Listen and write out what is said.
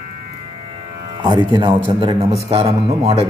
ಆ ರೀತಿ ನಾವು ಚಂದ್ರ ನಮಸ್ಕಾರವನ್ನು ಮಾಡಬೇಕು.